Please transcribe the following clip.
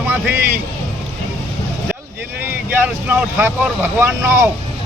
માંથી જલ જીલણી અગિયારસનો ઠાકોર ભગવાનનો.